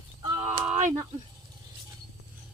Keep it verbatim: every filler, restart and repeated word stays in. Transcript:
โอ้ยเนาะ